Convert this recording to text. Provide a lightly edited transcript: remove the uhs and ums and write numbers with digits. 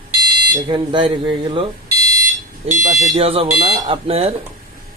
দেখেন ডাইরেক্ট হয়ে গেল। এই পাশে দেওয়া যাব না আপনার।